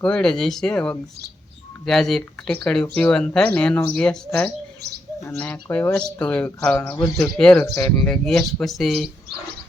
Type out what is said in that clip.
કોયડે જઈશે. જાજી ટીકડીયું પીવાનું થાય ને એનો ગેસ થાય અને કોઈ વસ્તુ એવી ખાવાનું બધું ફેરું થાય એટલે ગેસ પછી.